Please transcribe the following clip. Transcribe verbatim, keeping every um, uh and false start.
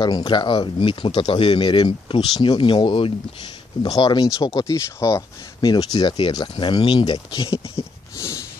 Szarunk rá, mit mutat a hőmérő, plusz harminc fokot is, ha mínusz tízet érzek. Nem mindegy.